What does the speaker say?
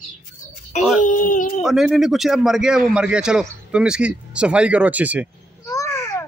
और नहीं नहीं नहीं, कुछ अब मर गया, वो मर गया। चलो तुम इसकी सफाई करो अच्छे से।